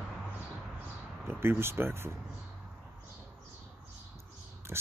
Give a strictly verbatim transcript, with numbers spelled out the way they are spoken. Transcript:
But be respectful.